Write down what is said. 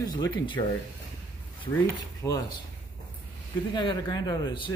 Licking chart. 3 plus. Good thing I got a granddaughter to sit.